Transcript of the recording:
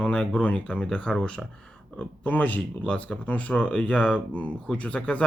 Вона як бронік там іде хороша. Поможіть, будь ласка, тому що я хочу заказати.